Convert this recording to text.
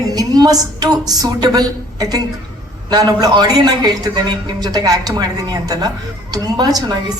ನಿಮ್ಮಷ್ಟು suitable, I think, ನಾನೊಬ್ಳು ಆಡಿಯನ್ ಆಗಿ ಹೇಳ್ತಿದ್ದೇನೆ, ನಿಮ್ ಜೊತೆಗೆ ಆಕ್ಟ್ ಮಾಡಿದ್ದೀನಿ ಅಂತಲ್ಲ, ತುಂಬಾ ಚೆನ್ನಾಗಿ.